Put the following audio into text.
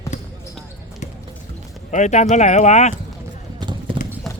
เฮ้ยแต้มเท่าไหร่แล้ววะ